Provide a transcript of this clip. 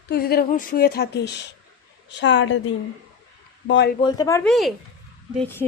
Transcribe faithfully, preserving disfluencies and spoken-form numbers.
তুই যদি এরকম শুয়ে থাকিস সারাটা দিন? বল, বলতে পারবি? দেখি।